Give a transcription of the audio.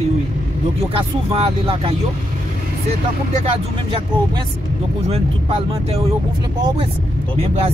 Yo ye. Donk yo ka souvan ale lakay yo. Se tankou m te ka di w menm jan ak Pòtoprens, donk ou jwenn tout palmantè yo, yo gonfle Pòtoprens. Men.